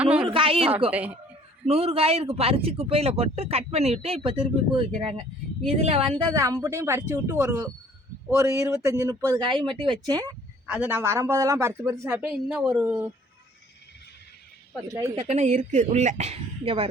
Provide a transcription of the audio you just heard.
100 காய் இருக்கும். 100 காய் இருக்குது. பறித்து குப்பையில் போட்டு கட் பண்ணி விட்டு இப்போ திருப்பி பூ வைக்கிறாங்க. இதில் வந்து அதை அம்புட்டையும் பறித்து விட்டு ஒரு ஒரு 25-30 காய் மட்டும் வச்சேன். அது நான் வரும்போதெல்லாம் பறித்து பறித்து சாப்பிட்டேன். இன்னும் ஒரு 10 காய் தக்கன இருக்குது உள்ளே. இங்கே பாருங்க.